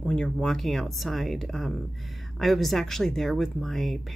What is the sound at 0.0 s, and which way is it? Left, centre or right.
Speech, centre.